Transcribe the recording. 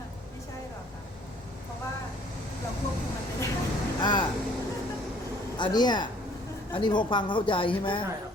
ไม่ใช่หรอกค่ะ เพราะว่าเราควบคุมมันไม่ได้ อันเนี้ย อันนี้พอฟังเข้าใจใช่ไหม ใช่ครับ